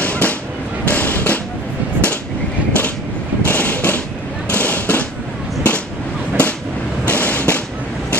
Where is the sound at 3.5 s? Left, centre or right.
Left.